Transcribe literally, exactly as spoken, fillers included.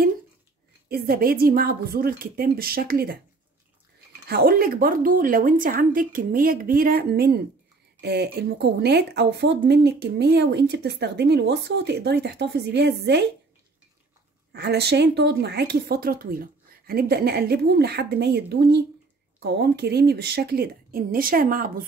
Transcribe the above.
الزبادي مع بذور الكتان بالشكل ده. هقولك برضو لو انت عندك كمية كبيرة من المكونات أو فاض منك كمية وانت بتستخدمي الوصفة تقدري تحتفظي بيها إزاي علشان تقعد معاكي فترة طويلة. هنبدأ نقلبهم لحد ما يدوني قوام كريمي بالشكل ده، النشا مع بذور.